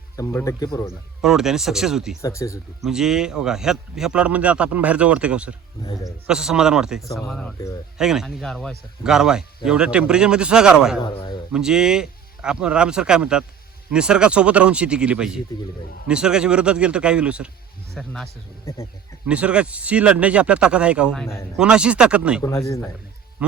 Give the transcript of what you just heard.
100% परवडणार. परवडते आणि सक्सेस होती. सक्सेस होती. म्हणजे बघा, ह्या ह्या प्लॉटमध्ये आता आपण बाहेर जाऊ वाटते का हो सर? नाही जाऊ. कसं समाधान वाटते? समाधान वाटते, होय. आहे की नाही? आणि गारवा आहे सर. गारवा आहे, एवढ्या टेम्परेचरमध्ये सुद्धा गारवा आहे. गारवा आहे, होय. म्हणजे आपण राम सर काय म्हणतात, निसर्गासोबत राहून शेती केली पाहिजे. शेती केली पाहिजे. निसर्गाच्या विरोधात गेलं तर काय होईल हो सर? सर, नाशच होईल. निसर्गाशी लढण्याची आपल्या ताकद आहे का हो? नाही. कोणाचीच ताकद नाही. कोणाचीच नाही.